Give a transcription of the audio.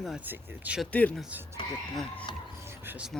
13, 14, 15, 16.